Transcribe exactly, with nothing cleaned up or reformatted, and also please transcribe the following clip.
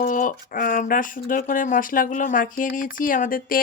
আমরা সুন্দর করে মশলাগুলো মাখিয়ে নিয়েছি। আমাদের তেল।